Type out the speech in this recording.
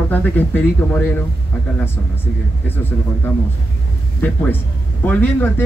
Importante que es Perito Moreno acá en la zona, así que eso se lo contamos después. Volviendo al tema.